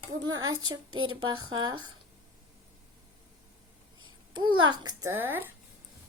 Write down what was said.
Bunu açıb bir baxaq. Bu lakdır.